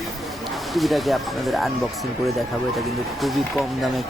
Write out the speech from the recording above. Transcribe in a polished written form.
টিভিটাকে আপনাদের আনবক্সিং করে দেখাবো। এটা কিন্তু খুবই কম দামে।